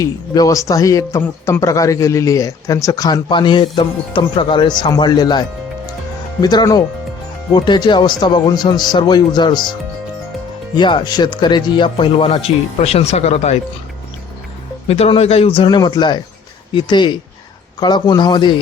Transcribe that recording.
व्यवस्थाही एकदम उत्तम प्रकारे केलेली आहे. त्यांचं खानपानही एकदम उत्तम प्रकारे सांभाळलेलं आहे. मित्रांनो, गोठ्याची अवस्था बघून सर्व युजर्स या शेतकऱ्याची, या पहिलवानाची प्रशंसा करत आहेत. मित्रांनो, एका युजरने म्हटलं आहे, इथे कडक उन्हामध्ये.